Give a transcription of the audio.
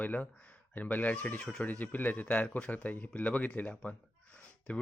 बैल आणि बैलगाडीसाठी छोटे छोटे जे पिल्लं आहे ते तयार करू शकता. हे पिल्लं बघितलेले आपण. तर.